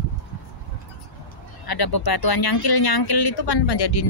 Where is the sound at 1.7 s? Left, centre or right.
Left.